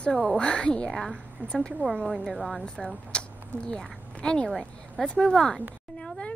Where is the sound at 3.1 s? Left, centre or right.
Centre.